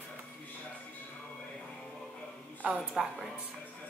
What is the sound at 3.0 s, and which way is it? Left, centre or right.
Speech, centre.